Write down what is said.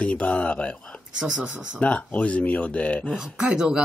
バナナかよ。そうそうそうそう。な、大泉洋で。もう北海道が。